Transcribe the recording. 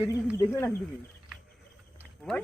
এদিকে কিছু দেখলে নাকি তুমি? ভাই?